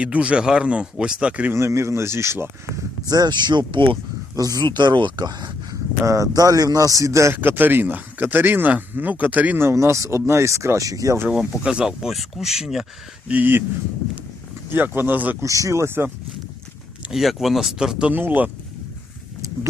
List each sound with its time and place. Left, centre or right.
0.0 s speech: centre
1.5 s speech: right
3.1 s speech: right
4.4 s speech: right
4.6 s speech: right
6.1 s speech: right
7.4 s speech: right
9.6 s speech: right
11.3 s speech: centre
13.2 s speech: right
14.7 s speech: right
15.4 s speech: right
17.1 s speech: centre
18.1 s speech: right